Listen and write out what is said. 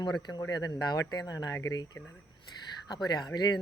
തലമുറയ്ക്കും കൂടി അത് ഉണ്ടാവട്ടെ എന്നാണ് ആഗ്രഹിക്കുന്നത്. അപ്പോൾ രാവിലെ.